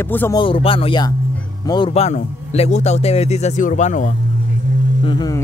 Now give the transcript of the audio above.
Se puso modo urbano ya. Modo urbano. ¿Le gusta a usted vestirse así urbano, va?